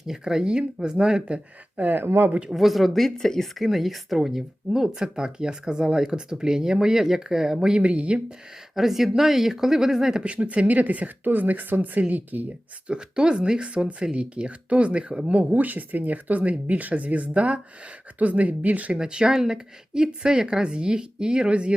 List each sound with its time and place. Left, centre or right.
0.1 s speech: centre
1.2 s speech: right
1.8 s speech: right
2.0 s speech: right
2.5 s speech: centre
3.4 s speech: centre
7.8 s speech: right
8.7 s speech: centre
10.2 s speech: right
12.9 s speech: right
15.5 s speech: right
18.9 s speech: centre